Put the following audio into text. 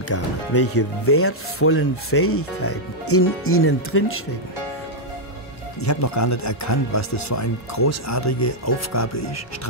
Gar nicht, welche wertvollen Fähigkeiten in ihnen drinstecken. Ich habe noch gar nicht erkannt, was das für eine großartige Aufgabe ist.